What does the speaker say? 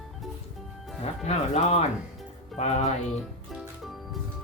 ครับอ้าวร่อน ปล่อย